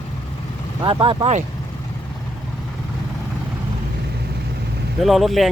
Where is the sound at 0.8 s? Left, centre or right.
Centre.